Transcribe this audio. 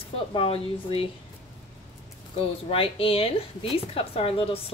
Football usually goes right in. These cups are a little